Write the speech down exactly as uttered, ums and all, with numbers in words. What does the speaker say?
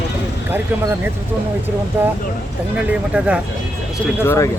ಕಾರ್ಯಕ್ರಮದ ನೇತೃತ್ವವನ್ನು ವಹಿಸಿರುವಂಥ ತಂಗನಹಳ್ಳಿ ಮಠದ ಬಸವಲಿಂಗ.